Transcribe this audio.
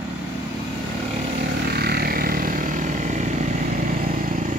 (no speech)